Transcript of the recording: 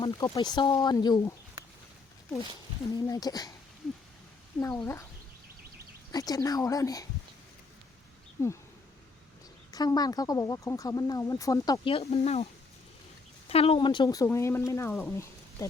มันก็ไปซ่อนอยู่ อุ้ยอันนี้น่าจะ เน่าแล้ว น่าจะเน่าแล้วนี่ ข้างบ้านเขาก็บอกว่าของเขามันเน่า มันฝนตกเยอะมันเน่า ถ้าลูกมันสูงๆอย่างนี้มันไม่เน่าหรอกนี่แต่